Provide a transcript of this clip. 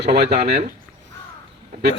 সবাই জানেন।